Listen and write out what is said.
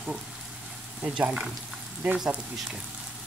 Me gjalpin, derisa të piqet.